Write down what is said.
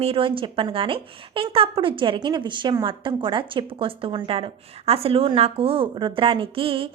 మీరు అని చెప్పాను. కానీ ఇంకా అప్పుడు జరిగిన విషయం మొత్తం కూడా చెప్పుకొస్తూ ఉంటాడు. అసలు నాకు రుద్రానికి